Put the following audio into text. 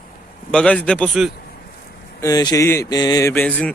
Bagaj deposu benzin.